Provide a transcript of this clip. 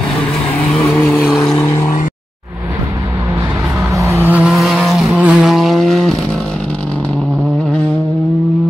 (no speech)